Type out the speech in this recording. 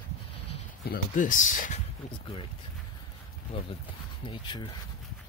Now this is great. Love it. Nature.